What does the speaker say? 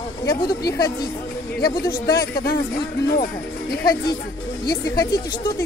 Я буду приходить, я буду ждать, когда нас будет много. Приходите, если хотите что-то.